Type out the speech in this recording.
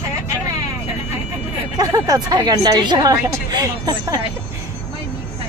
Tau txhais kom nraws zog.